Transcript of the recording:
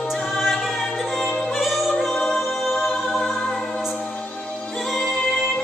Die and then we'll rise. Then.